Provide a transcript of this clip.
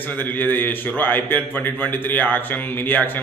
అయితే రిలీజ్ చేసారు. IPL 2023 auction mini auction.